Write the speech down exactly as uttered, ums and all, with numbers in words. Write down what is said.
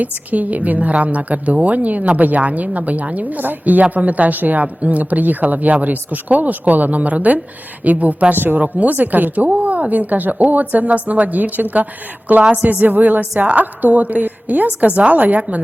Він грав на акордеоні, на баяні, на баяні він грав. І я пам'ятаю, що я м, приїхала в Яворівську школу, школа номер один, і був перший урок музики. Кажуть, о, він каже, о, це в нас нова дівчинка в класі з'явилася. А хто ти? І я сказала, як мене.